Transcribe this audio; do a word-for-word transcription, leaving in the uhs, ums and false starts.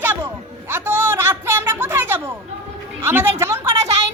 যাব? এত রাত্রে আমরা কোথায় যাব? আমাদের যেমন করা যায়।